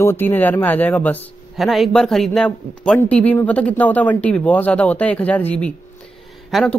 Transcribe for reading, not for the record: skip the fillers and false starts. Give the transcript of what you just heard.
2-3 हज़ार में आ जाएगा बस, है ना। एक बार खरीदना है। 1 TB में पता कितना होता है, 1 TB बहुत ज़्यादा होता है, 1000 GB, है ना। तो।